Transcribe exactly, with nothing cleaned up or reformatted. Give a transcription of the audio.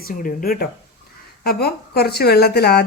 കൂടി ഉണ്ട് കേട്ടോ. അപ്പം കുറച്ച് വെള്ളത്തിൽ ആദ്യം.